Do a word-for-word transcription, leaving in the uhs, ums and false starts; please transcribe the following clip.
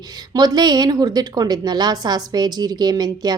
ಮೊದಲೇ ಏನು ಹುರಿದಿಟ್ಕೊಂಡಿದ್ನಲ್ಲ ಸಾಸಿವೆ, ಜೀರಿಗೆ, ಮೆಂತ್ಯ.